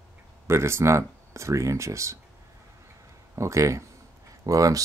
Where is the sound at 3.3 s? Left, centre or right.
Right.